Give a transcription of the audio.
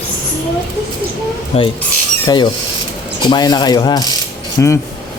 Ay, kayo. Kumain na kayo ha? Hmm?